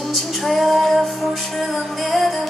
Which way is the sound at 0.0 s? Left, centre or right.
Centre.